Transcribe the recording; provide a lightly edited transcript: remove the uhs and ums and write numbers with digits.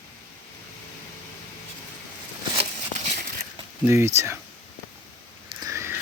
Дивіться.